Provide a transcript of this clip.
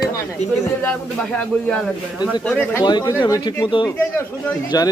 কয় কেজি আমি ঠিক মতো জানি।